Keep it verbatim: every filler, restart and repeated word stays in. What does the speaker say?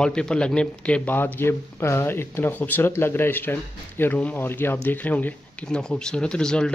Wallpaper लगने के बाद ये इतना खूबसूरत लग रहा है इस टाइम ये रूम, और ये आप देख रहे होंगे कितना खूबसूरत रिजल्ट।